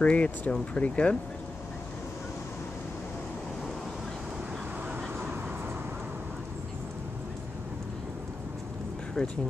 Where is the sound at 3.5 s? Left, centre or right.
Centre.